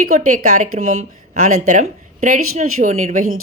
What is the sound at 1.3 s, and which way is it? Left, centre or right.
Speech, right.